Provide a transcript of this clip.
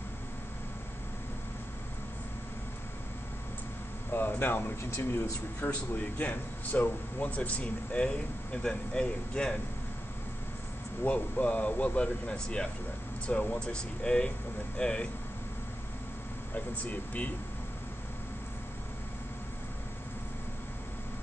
Now I'm going to continue this recursively again. So once I've seen A and then A again, what letter can I see after that? So once I see A and then A, I can see a B.